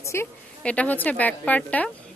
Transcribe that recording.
এটা হচ্ছে ব্যাক পার্টটা।